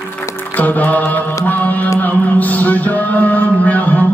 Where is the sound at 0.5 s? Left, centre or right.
Left.